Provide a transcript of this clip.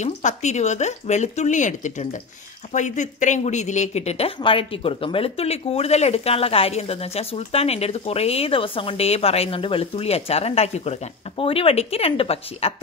10-20 വെളുത്തുള്ളി എടുത്തിട്ടുണ്ട്. അപ്പോൾ ഇത് ഇത്രയും കൂടി ഇതിലേക്ക് ഇട്ടിട്ട് വഴറ്റി കൊടുക്കും. വെളുത്തുള്ളി കൂടുതൽ എടുക്കാനുള്ള കാര്യം എന്താണെന്ന് വെച്ചാൽ സുൽത്താൻ എൻ്റെ അടുത്ത് കുറേ ദിവസം കൊണ്ടേ പറയുന്നുണ്ട് വെളുത്തുള്ളി അച്ചാർ ഉണ്ടാക്കി കൊടുക്കാൻ. അപ്പോൾ ഒരു വടിക്ക് രണ്ട് പക്ഷി.